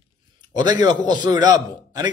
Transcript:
Odaygii baa ku qosoo yidhi, aabbo aniga.